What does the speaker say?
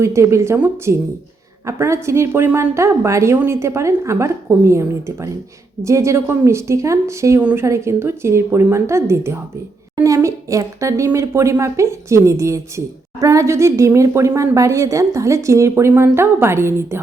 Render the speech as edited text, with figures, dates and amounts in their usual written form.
2 table চামচ চিনি। আপনারা চিনির পরিমাণটা বাড়িয়েও নিতে পারেন, আবার কমিয়েও নিতে পারেন। যে যেরকম মিষ্টি খান সেই অনুসারে কিন্তু চিনির পরিমাণটা দিতে হবে। এখানে আমি একটা ডিমের পরিমাপে চিনি দিয়েছি। আপনারা যদি ডিমের পরিমাণ বাড়িয়ে দেন তাহলে চিনির পরিমাণটাও বাড়িয়ে নিতে হবে।